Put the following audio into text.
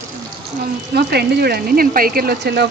మా ఫ్రెండ్ చూడండి, నేను పైకి వెళ్ళి వచ్చేలో.